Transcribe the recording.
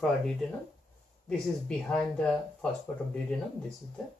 Infraduodenal. This is behind the first part of duodenum. This is the